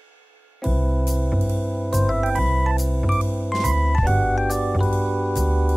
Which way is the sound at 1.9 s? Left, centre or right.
Centre.